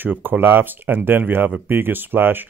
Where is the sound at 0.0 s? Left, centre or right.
Right.